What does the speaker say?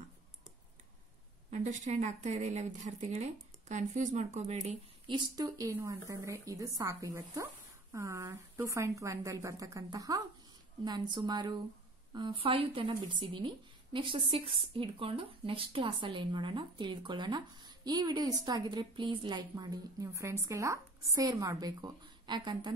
Understand ಆಗ್ತಾ ಇದೆ ಇಲ್ಲ ವಿದ್ಯಾರ್ಥಿಗಳೇ? ಕನ್ಫ್ಯೂಸ್ ಮಾಡ್ಕೋಬೇಡಿ. ಇಷ್ಟು ಏನು ಅಂತಂದ್ರೆ ಇದು ಸಾಕು ಇವತ್ತು. 2.1ದಲ್ಲಿ ಬರ್ತಕ್ಕಂತಹ ನಾನು ಸುಮಾರು 5 ತನ ಬಿಡಿಸಿದ್ದೀನಿ. ನೆಕ್ಸ್ಟ್ 6 ಹಿಡ್ಕೊಂಡು ನೆಕ್ಸ್ಟ್ ಕ್ಲಾಸಲ್ಲಿ ಏನು ಮಾಡೋಣ ತಿಳಿದುಕೊಳ್ಳೋಣ. ಈ ವಿಡಿಯೋ ಇಷ್ಟ ಆಗಿದ್ರೆ ಪ್ಲೀಸ್ ಲೈಕ್ ಮಾಡಿ, ನಿಮ್ಮ ಫ್ರೆಂಡ್ಸ್ಗೆಲ್ಲ ಶೇರ್ ಮಾಡಬೇಕು. ಯಾಕಂತಂದ್ರೆ.